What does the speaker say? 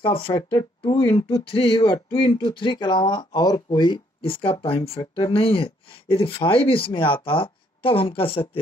का फैक्टर 2 × 3 ही हुआ, 2 × 3 के अलावा और कोई इसका प्राइम फैक्टर नहीं है। यदि 5 इसमें आता तब हम कह सकते।